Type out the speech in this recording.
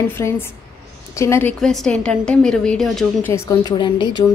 And friends, చిన్న request ఏంటంటే మీరు వీడియో జూమ్ చేసుకొని చూడండి. జూమ్